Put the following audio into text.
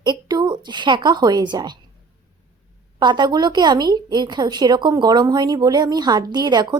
একটু সেঁকা হয়ে যায়। পাতাগুলোকে আমি সেরকম গরম হয়নি বলে আমি হাত দিয়ে দেখো।